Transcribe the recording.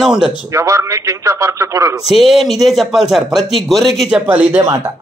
ఉండొచ్చు. ఎవరిని కించపరచకూడదు. సేమ్ ఇదే చెప్పాలి సార్, ప్రతి గొర్రెకి చెప్పాలి ఇదే మాట.